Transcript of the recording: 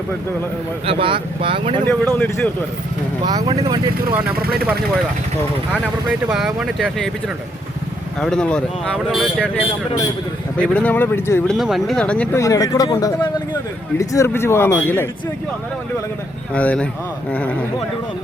വാഗമണ്ണി ഇവിടെ വന്ന് ഇടിച്ച് നിർത്തുമായിരുന്നു. വാഗമണ്ണിൽ നിന്ന് വണ്ടി എടുത്തിട്ട് നമ്പർ പ്ലേറ്റ് പറഞ്ഞു പോയതാ. ആ നമ്പർ പ്ലേറ്റ് വാഗമണ്ണി സ്റ്റേഷനിൽ ഏൽപ്പിച്ചിട്ടുണ്ട്. അവിടെ നിന്നുള്ളവര്. അവിടെ നിന്നുള്ള സ്റ്റേഷനിൽ ഏൽപ്പിച്ചിട്ടുണ്ട്. അപ്പോൾ ഇവിടുന്ന് നമ്മളെ പിടിച്ചു. ഇവിടുന്ന് വണ്ടി തടഞ്ഞിട്ട് ഇതിനിടയ്ക്കൂടെ കൊണ്ട് ഇടിച്ചു തെറിപ്പിച്ച് പോകാൻ നോക്കി അല്ലേ? ഇടിച്ച് നിൽക്കും, അന്നേരം വണ്ടി വിലങ്ങുന്നത്. അതെ അല്ലേ? വണ്ടി ഇവിടെ വന്നു.